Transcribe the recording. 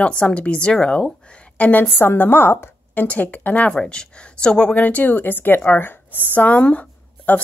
Don't sum to be 0, and then sum them up and take an average. So what we're going to do is get our sum of